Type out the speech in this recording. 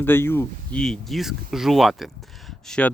Даю їй диск жувати. Ще.